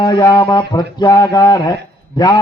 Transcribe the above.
Pranayama பிரத்யாகார.